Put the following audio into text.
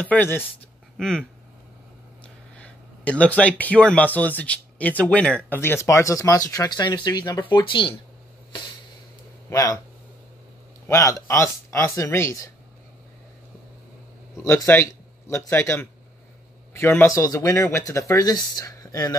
Furthest. It looks like Pure Muscle is a winner of the Esparza's Monster Truck Sign Series number 14. Wow. Wow, Austin Race. Looks like Pure Muscle is a winner, went to the furthest, and